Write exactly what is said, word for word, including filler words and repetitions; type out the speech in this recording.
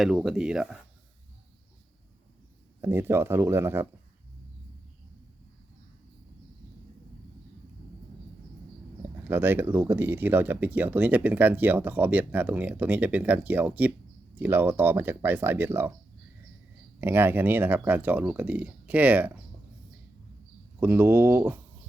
รูก็ดีแล้ว อันนี้เจาะทะลุแล้วนะครับ เราได้รูกระดีที่เราจะไปเกี่ยว ตัวนี้จะเป็นการเกี่ยวตะขอเบ็ดนะตรงนี้ ตัวนี้จะเป็นการเกี่ยวกิ๊บที่เราต่อมาจากปลายสายเบ็ดเรา ง่ายๆแค่นี้นะครับ การเจาะรูกระดี แค่ คุณรู้